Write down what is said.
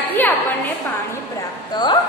આપણને પાણી પ્રાપ્ત.